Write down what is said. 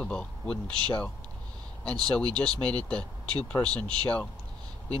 Wouldn't show. And so we just made it the two-person show. We